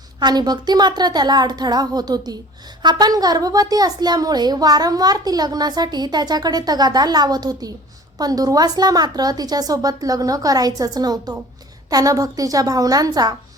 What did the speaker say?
आणि भक्ती मात्र त्याला अडथळा होत होती. आपण गर्भवती असल्यामुळे वारंवार ती लग्नासाठी त्याच्याकडे तगादा लावत होती, पण दुर्वासला मात्र तिच्यासोबत लग्न करायचंच नव्हतं. त्यानं भक्तीच्या भावनांचा